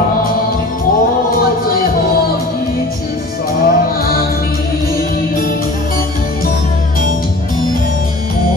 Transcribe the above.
我最后一次想你。